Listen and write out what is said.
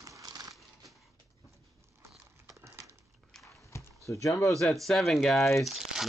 So Jumbo's at 7, guys.